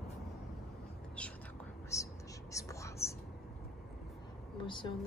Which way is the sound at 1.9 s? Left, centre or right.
Centre.